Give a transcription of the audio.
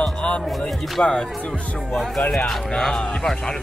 阿姆的一半就是我哥俩的，一半啥是？